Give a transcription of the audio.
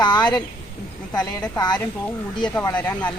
തലയുടെ താരൻ പോവും, മുടിയൊക്കെ വളരാൻ നല്ല.